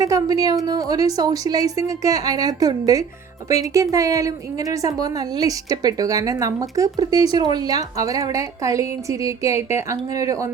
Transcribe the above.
കമ്പനിയാവുന്നു, ഒരു സോഷ്യലൈസിങ് ഒക്കെ അതിനകത്തുണ്ട്. അപ്പോൾ എനിക്ക് എന്തായാലും ഇങ്ങനൊരു സംഭവം നല്ല ഇഷ്ടപ്പെട്ടു. കാരണം നമുക്ക് പ്രത്യേകിച്ച് റോളില്ല, അവരവിടെ കളിയും ചിരിയൊക്കെ ആയിട്ട് അങ്ങനെ ഒരു